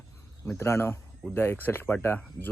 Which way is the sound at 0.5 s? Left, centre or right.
Left.